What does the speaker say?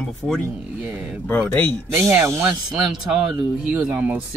Number 40? Yeah. Bro, they had one slim tall dude. He was almost